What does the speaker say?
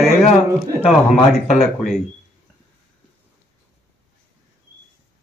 लगेगा तब हमारी पलक खुलेगी।